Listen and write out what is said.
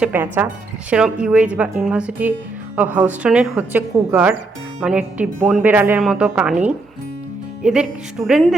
পেঁচা, সেরকম ইউএইচ বা ইউনিভার্সিটি অফ হাউস্টনের হচ্ছে কুগার, মানে একটি বন বেড়ালের মতো প্রাণী। এদের স্টুডেন্টদের।